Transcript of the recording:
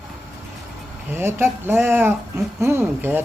แค่เสร็จแล้ว แค่